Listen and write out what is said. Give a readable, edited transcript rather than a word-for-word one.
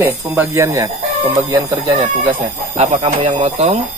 Nih pembagiannya, pembagian kerjanya, tugasnya. Apa kamu yang motong?